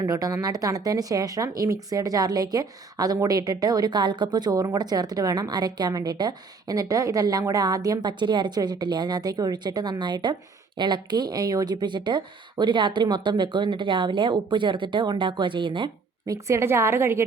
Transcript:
കേട്ടോ. നന്നായിട്ട് തണുത്തതിന് ശേഷം ഈ മിക്സിയുടെ ജാറിലേക്ക് അതും കൂടി ഇട്ടിട്ട് ഒരു 1/4 കപ്പ് ചോറും കൂടെ ചേർത്തിട്ട് വേണം അരയ്ക്കാൻ വേണ്ടിയിട്ട്. എന്നിട്ട് ഇതെല്ലാം കൂടെ ആദ്യം പച്ചരി അരച്ച് വെച്ചിട്ടില്ലേ, അതിനകത്തേക്ക് ഒഴിച്ചിട്ട് നന്നായിട്ട് ഇളക്കി യോജിപ്പിച്ചിട്ട് ഒരു രാത്രി മൊത്തം വെക്കും. എന്നിട്ട് രാവിലെ ഉപ്പ് ചേർത്തിട്ട് ഉണ്ടാക്കുകയാണ് ചെയ്യുന്നത്. മിക്സിയുടെ ജാറ് കഴുകി.